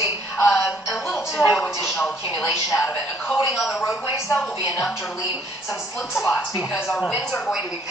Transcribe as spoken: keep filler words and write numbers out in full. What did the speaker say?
Um, a little to no additional accumulation out of it. A coating on the roadways, though, will be enough to relieve some slip spots because our winds are going to be